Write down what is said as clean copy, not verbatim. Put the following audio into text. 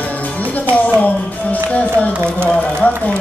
続いてパオロン、そして最後ドアラが登